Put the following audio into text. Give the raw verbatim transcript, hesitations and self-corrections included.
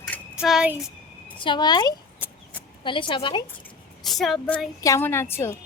High. সবাই বলে, সবাই সবাই কেমন আছো?